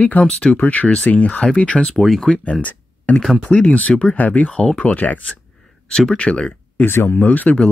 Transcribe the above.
It comes to purchasing heavy transport equipment and completing super heavy haul projects, SuperTrailer is your most reliable.